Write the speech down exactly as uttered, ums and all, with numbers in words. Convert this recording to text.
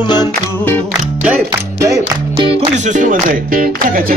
Instrumentų. Taip, taip. Kur jūsų instrumentai? Čekaj, čekaj.